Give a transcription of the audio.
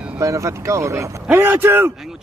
Bijna verticaal, denk ik. Hang on two!